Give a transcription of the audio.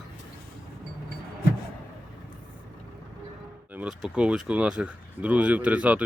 Розпаковочку наших друзів 30.